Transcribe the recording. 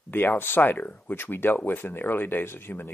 The outsider, which we dealt with in the early days of human